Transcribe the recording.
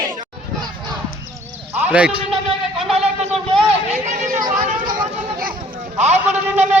Right. ఆకులు తిన్న మేక కొండలెక్కుతుంటే, ఆకులు తిన్న.